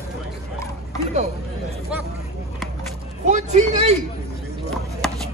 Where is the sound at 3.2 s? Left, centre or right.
Right.